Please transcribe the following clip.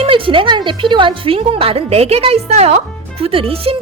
게임을 진행하는데 필요한 주인공 말은 4개가 있어요. 구들이,